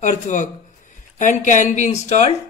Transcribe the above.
earthwork and can be installed.